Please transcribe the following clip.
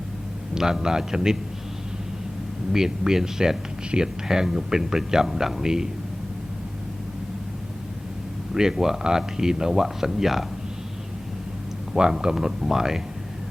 นานาชนิด เบียดเบียนเสียดแทงอยู่เป็นประจำดังนี้ เรียกว่าอาทีนวสัญญา ความกำหนดหมาย